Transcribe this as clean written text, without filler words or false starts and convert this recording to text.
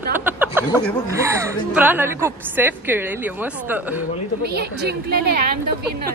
हे बघ, हे बघ, हे बघ कसं. प्रणाली खूप सेफ खेळलेली आहे, मस्त. मी जिंकलेले. I am the winner.